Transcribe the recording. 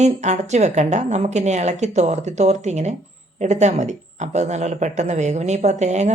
അടച്ചു വെക്കണ്ട, നമുക്കിനി ഇളക്കി തോർത്തി തോർത്തി ഇങ്ങനെ എടുത്താൽ മതി. അപ്പോൾ അത് നല്ലപോലെ പെട്ടെന്ന് വേകും. ഇനിയിപ്പോൾ ആ തേങ്ങ